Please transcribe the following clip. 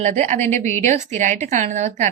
അതെന്റെ വീഡിയോ സ്ഥിരമായിട്ട് കാണുന്നവർക്ക്.